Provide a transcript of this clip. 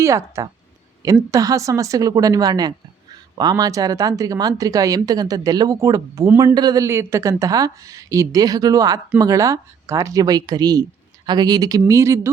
ಆಗ್ತಾ ಎಂತಹ ಸಮಸ್ಯೆಗಳು ಕೂಡ ನಿವಾರಣೆ ಆಗ್ತಾ. ವಾಮಾಚಾರ, ತಾಂತ್ರಿಕ, ಮಾಂತ್ರಿಕ ಎಂತಕ್ಕಂಥದ್ದೆಲ್ಲವೂ ಕೂಡ ಭೂಮಂಡಲದಲ್ಲಿ ಇರ್ತಕ್ಕಂತಹ ಈ ದೇಹಗಳು, ಆತ್ಮಗಳ ಕಾರ್ಯವೈಖರಿ. ಹಾಗಾಗಿ ಇದಕ್ಕೆ ಮೀರಿದ್ದು.